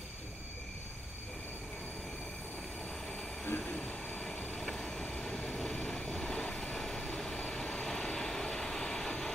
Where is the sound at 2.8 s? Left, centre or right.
Centre.